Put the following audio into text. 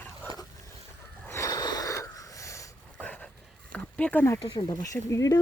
കപ്പയൊക്കെ നട്ടിട്ടുണ്ട്, പക്ഷെ വീട്.